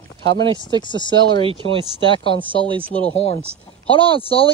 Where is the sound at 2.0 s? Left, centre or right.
Centre.